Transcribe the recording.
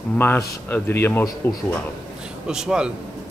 Más, diríamos, usual? Usual.